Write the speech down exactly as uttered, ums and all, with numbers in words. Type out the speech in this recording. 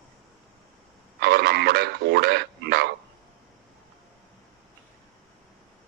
അവർ നമ്മുടെ കൂടെ ഉണ്ടാകും.